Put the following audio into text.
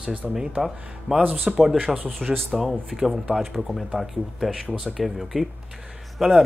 Vocês também, tá? Mas você pode deixar sua sugestão, fique à vontade para comentar aqui o teste que você quer ver, ok? Galera,